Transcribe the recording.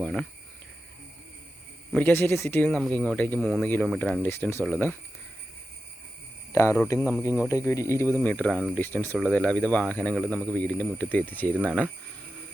ആണ്. മുരിക്കാശ്ശേരി സിറ്റിയിൽ നമുക്ക് ഇങ്ങോട്ടേക്ക് 3 കിലോമീറ്ററാണ് ഡിസ്റ്റൻസ് ഉള്ളത്. ടാർ റൂട്ടിൽ നിന്ന് നമുക്ക് ഇങ്ങോട്ടേക്ക് ഒരു 20 മീറ്ററാണ് ഡിസ്റ്റൻസ് ഉള്ളത്. എല്ലാവിധ വാഹനങ്ങളും നമുക്ക് വീടിന്റെ മുറ്റത്ത് എത്തിച്ചേരുന്നതാണ്.